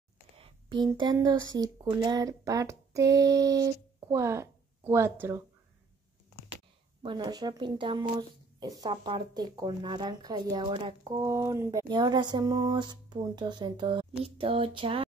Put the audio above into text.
Pintando circular parte 4. Bueno, ya pintamos esta parte con naranja y ahora con verde. Y ahora hacemos puntos en todo. Listo, chao.